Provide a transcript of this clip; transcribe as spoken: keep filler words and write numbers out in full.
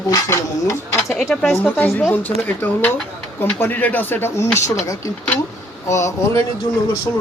বোনচায়না মঙ্গল। আচ্ছা, এটা প্রাইস কত আসবে? বোনচায়না, এটা হলো কোম্পানি রেট আছে এটা উনিশশো টাকা, কিন্তু অনলাইনের জন্য হলো ষোলো।